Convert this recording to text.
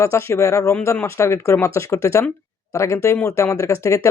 চাষি ভাইয়েরা রমজান মাস টার্গেট করে মাছ চাষ করতে চান, তারা কিন্তু এই মুহূর্তে আমাদের কাছ থেকে।